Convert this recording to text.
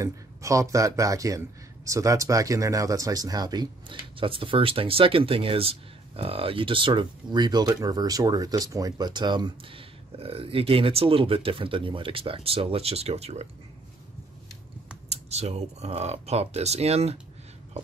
And pop that back in. So that's back in there now, that's nice and happy. So that's the first thing. Second thing is you just sort of rebuild it in reverse order at this point, but again, it's a little bit different than you might expect. So let's just go through it. So pop this in, pop